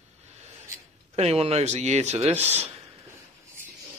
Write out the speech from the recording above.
If anyone knows the year to this,